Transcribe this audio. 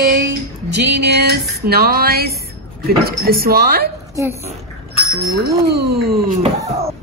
Genius, nice. Good. This one? Yes. Ooh.